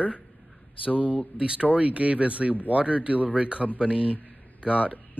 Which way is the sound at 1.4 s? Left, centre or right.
Right.